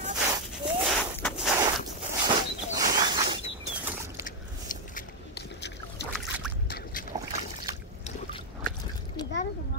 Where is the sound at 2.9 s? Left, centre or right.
Centre.